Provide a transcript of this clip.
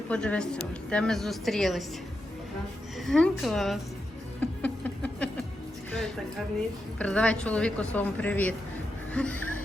Подивися, де ми зустрілись. Клас. Чекаю, так гарніше. Передавай чоловіку своєму привіт.